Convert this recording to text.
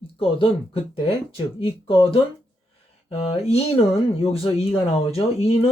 있거든 그때, 즉 있거든 이는 여기서 이가 나오죠. 이는.